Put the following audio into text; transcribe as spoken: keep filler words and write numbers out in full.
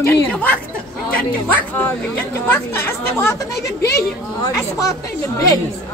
وقت وقت وقت اَسہِ تہِ واتنٲوِن بیٚیہِ، اَسہِ واتنٲوِن بیٚیہِ۔